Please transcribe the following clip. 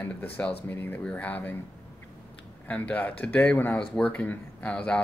End of the sales meeting that we were having. And today when I was working, I was out.